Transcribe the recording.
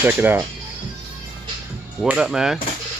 Check it out. What up, man?